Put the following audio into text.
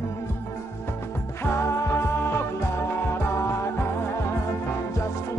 How glad I am just to